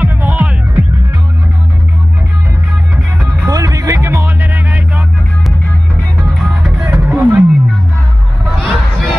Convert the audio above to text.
पे माहौल फुल भीग भीग के माहौल ले रहे हैं गाइस सब।